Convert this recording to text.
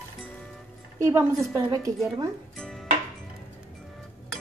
Y vamos a esperar a que hierva.